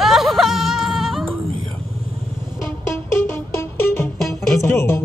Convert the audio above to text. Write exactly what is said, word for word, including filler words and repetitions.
Let's go.